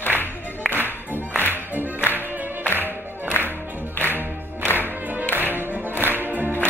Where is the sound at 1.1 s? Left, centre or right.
Left.